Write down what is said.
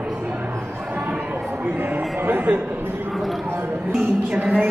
Chiamerei.